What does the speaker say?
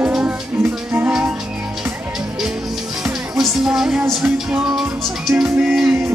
As long as we both believe.